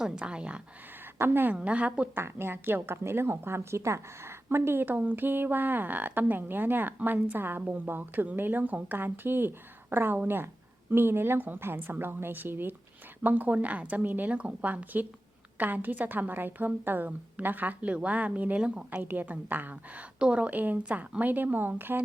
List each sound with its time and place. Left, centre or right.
0.0 s speech: right
1.2 s speech: right
1.5 s speech: right
2.1 s a woman's voice: right
4.9 s a woman's voice: right
19.0 s a woman's voice: right
20.1 s speech: right
20.6 s a woman's voice: right